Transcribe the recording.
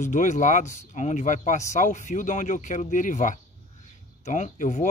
Os dois lados onde vai passar o fio de onde eu quero derivar. Então eu vou